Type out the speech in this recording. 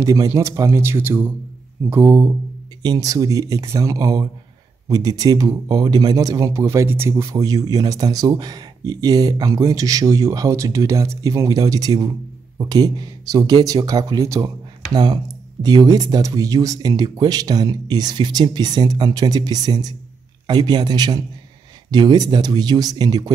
They might not permit you to go into the exam hall with the table, or they might not even provide the table for you. You understand? So yeah, I'm going to show you how to do that even without the table. Okay, so get your calculator. Now, the rate that we use in the question is 15% and 20%. Are you paying attention? The rate that we use in the